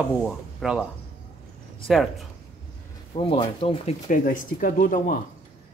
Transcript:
Boa pra lá, certo? Vamos lá, então tem que pegar esticador, dar uma.